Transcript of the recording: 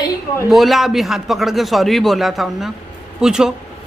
बोला, अभी हाथ पकड़ के सॉरी बोला था उन्होंने, पूछो।